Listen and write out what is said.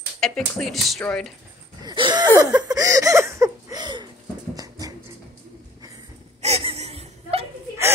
Epically destroyed.